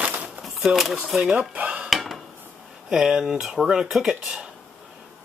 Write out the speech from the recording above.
Fill this thing up, and we're going to cook it.